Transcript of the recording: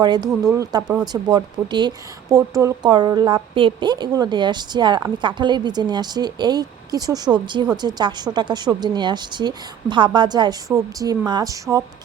ধুন্দুল, তারপর হচ্ছে বটবটি, পটল, করলা, পেঁপে এগুলো নিয়ে আসছি। আর আমি কাঁঠালের বীজে নিয়ে আসছি। এই কিছু সবজি হচ্ছে 400 টাকার সবজি নিয়ে আসছি। ভাবা যায়, সবজি মাছ সব।